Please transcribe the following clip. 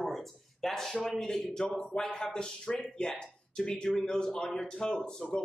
That's showing me that you don't quite have the strength yet to be doing those on your toes. So go